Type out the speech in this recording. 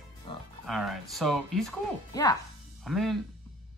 All right, so he's cool. Yeah. I mean,